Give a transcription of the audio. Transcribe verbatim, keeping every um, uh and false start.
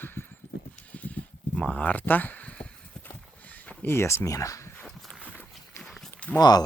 Марта і Ясміна. Мало.